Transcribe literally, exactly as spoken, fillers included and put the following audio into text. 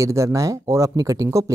छेद करना है और अपनी कटिंग को।